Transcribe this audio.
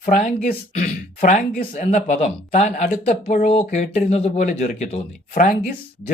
ഫ്രാങ്കിസ് എന്ന പദം താൻ അടുത്തെപ്പോഴോ കേട്ടിരുന്നതുപോലെ ജെറിക്ക് തോന്നി. ഫ്രാങ്കിസ്?